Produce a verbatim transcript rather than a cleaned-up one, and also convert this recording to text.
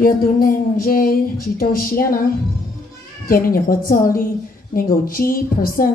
Giờ tụi nên dây chỉ đâu xia nè, cho nên nhiều khó cho đi nên có chín percent.